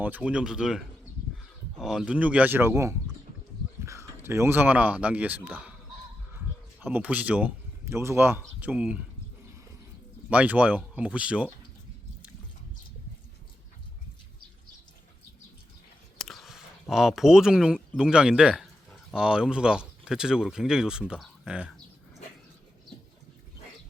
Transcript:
좋은 염소들 눈요기 하시라고 영상 하나 남기겠습니다. 한번 보시죠. 염소가 좀 많이 좋아요. 한번 보시죠. 보호종 농장인데 염소가 대체적으로 굉장히 좋습니다. 예.